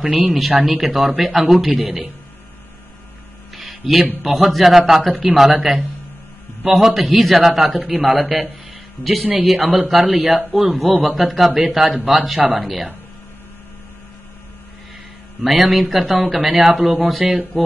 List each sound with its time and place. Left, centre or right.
0.6 s a man's voice: centre
3.5 s a sound: centre
4.2 s a man's voice: centre
9.2 s speech: right
9.7 s a man's voice: centre
15.4 s a man's voice: centre
17.2 s speech: centre